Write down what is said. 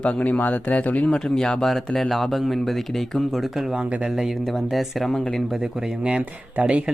பங்குனி மாதத்தில் தொழில் மற்றும் வியாபாரத்தில் லாபம் என்பது கிடைக்கும். கொடுக்கல் வாங்குதலில் இருந்து வந்த சிரமங்கள் என்பது குறையுங்க. தடைகள்.